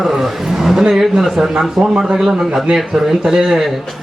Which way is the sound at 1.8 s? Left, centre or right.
Right.